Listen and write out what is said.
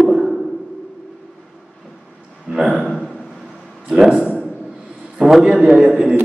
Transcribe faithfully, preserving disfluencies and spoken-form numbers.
Nah, jelas? Kemudian di ayat ini.